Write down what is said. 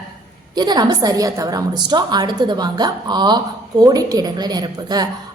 இதை நம்ம சரியாக தவறாக முடிச்சிட்டோம். அடுத்தது வாங்க, ஆ, கோடிட்ட இடங்களை நிரப்புக.